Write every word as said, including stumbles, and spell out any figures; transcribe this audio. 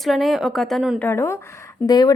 లోనే ఒక అతను ఉంటాడు. దేవుడు.